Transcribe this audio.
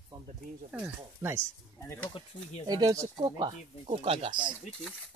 Nice. এটা হচ্ছে Coca গাছ।